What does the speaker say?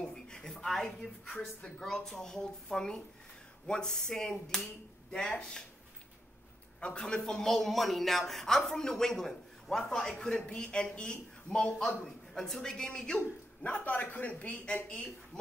Movie. If I give Chris the girl to hold for me, once Sandy Dash, I'm coming for more money. Now, I'm from New England, where I thought it couldn't be an E, mo ugly, until they gave me you. Now I thought it couldn't be an E,